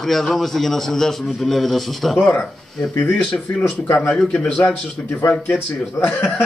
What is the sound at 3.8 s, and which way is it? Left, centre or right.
Speech, left.